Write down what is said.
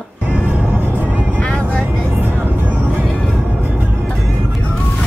I love this song.